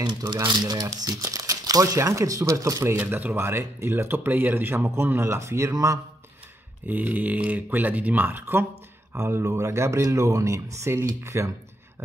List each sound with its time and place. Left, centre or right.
0.7 s speech: right
2.0 s speech: right
3.1 s a man's voice: right
6.9 s speech: right
9.1 s a man's voice: right